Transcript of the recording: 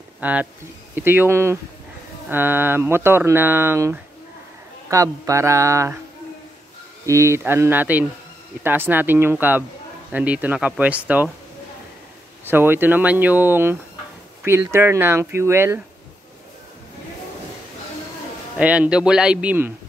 At ito yung motor ng cab para itaas natin yung cab. Nandito nakapwesto. So ito naman yung filter ng fuel. Ayan, double I-beam.